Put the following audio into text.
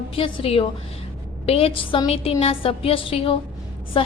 સભ્યશ્રીઓ, page સમિતિના સભ્યશ્રીઓ.